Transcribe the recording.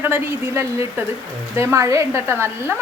രീതിയിലല്ല ഇട്ടത്. ഇതേ മഴ ഉണ്ട് കേട്ടോ, നല്ല.